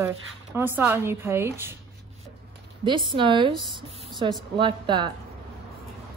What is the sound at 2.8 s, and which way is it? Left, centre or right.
A woman's voice, centre.